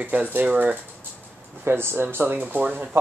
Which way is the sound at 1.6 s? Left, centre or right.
Right.